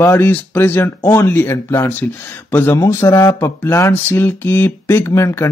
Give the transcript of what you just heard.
Bodies present only in plant cell. په زموږ سره په plant cell کې pigment.